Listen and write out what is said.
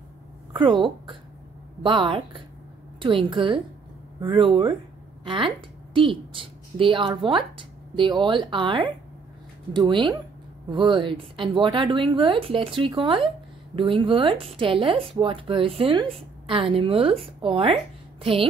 Croak, bark, twinkle, roar and teach. They are what? They all are doing words. And what are doing words? Let's recall. Doing words tell us what persons, animals or things.